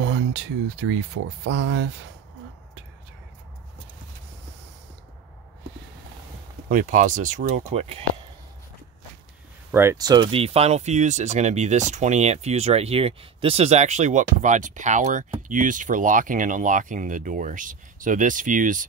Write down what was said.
1, 2, 3, 4, 5. 1, 2, 3, 4. Let me pause this real quick. Right, so the final fuse is going to be this 20 amp fuse right here. This is actually what provides power used for locking and unlocking the doors. So this fuse